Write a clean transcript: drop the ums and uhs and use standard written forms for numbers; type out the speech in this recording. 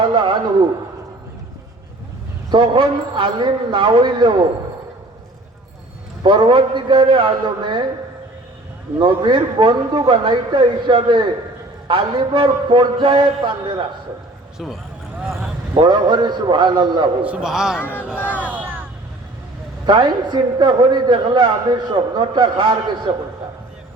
আনহু তখন আলিম না অইলেও পরওয়ারদিগারে আলমে নবীর বন্ধু বানাইতা হিসাবে আলিমর পর্যায়ে তানরে রাখছে। বড় করি সুবহানাল্লাহ। সুবহানাল্লাহ। তাইন চিন্তা করি দেখলা, আমি স্বপ্নটা কার গেছে কইতাম।